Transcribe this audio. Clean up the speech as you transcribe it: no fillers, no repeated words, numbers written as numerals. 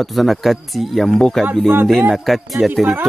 Toza na kati ya mboka ya Bilende, na kati ya territoire.